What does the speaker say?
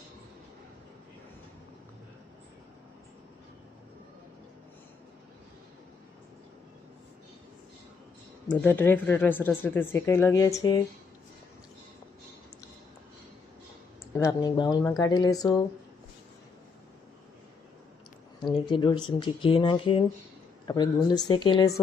બધા ડ્રાયફ્રૂટ સરસ રીતે શેકાઈ લાગ્યા છે. હવે આપણે એક બાઉલમાં કાઢી લેશું અને 1થી 1.5 ચમચી ઘી નાખી આપણે ગુંદ શેકી લેશું.